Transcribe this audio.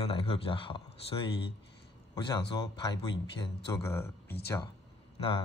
有哪一颗比较好，所以我就想说拍一部影片做个比较。那。